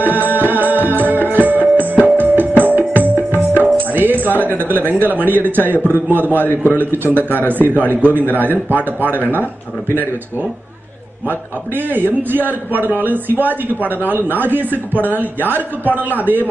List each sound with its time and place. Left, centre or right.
0.0 s music: right
5.0 s a man's voice: right
9.2 s speech: left
11.2 s a man's voice: right